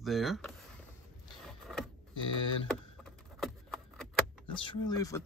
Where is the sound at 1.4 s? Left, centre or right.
Centre.